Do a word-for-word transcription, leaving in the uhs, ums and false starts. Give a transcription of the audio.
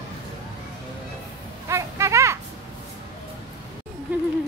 Kakak.